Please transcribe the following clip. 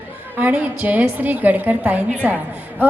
आणि जयश्री गडकर ताईंचा.